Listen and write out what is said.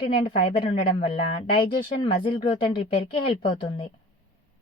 And fibre ఉండడం వల్ల digestion, muscle growth and రిపేర్కి help అవుతుంది.